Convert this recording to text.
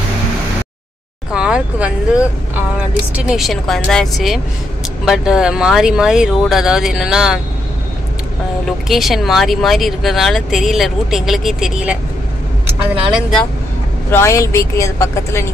காருக்கு வந்து டெஸ்டினேஷனுக்கு வந்தாச்சு. பட் மாறி மாறி ரோடு, அதாவது என்னென்னா லொக்கேஷன் மாறி மாறி இருக்கிறதுனால தெரியல, ரூட் எங்களுக்கே தெரியல. அதனால இந்த ராயல் பேக்கரி அது பக்கத்தில்.